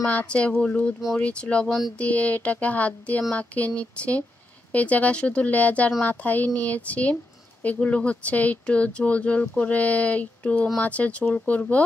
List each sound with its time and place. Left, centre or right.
0.0 s speech: centre
1.7 s speech: centre
2.0 s speech: left